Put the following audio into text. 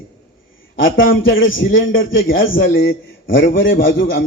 आता आमच्याकडे सिलेंडरचे गॅस झाले, हरभरे भाजूक.